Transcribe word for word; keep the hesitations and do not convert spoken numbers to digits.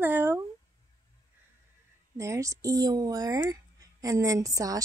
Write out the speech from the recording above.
Hello. There's Eeyore. And then Sasha.